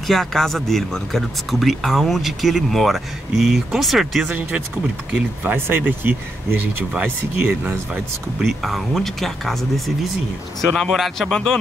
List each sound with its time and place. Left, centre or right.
0.0 s speech: centre
4.3 s speech: centre
5.4 s speech: right
7.9 s speech: centre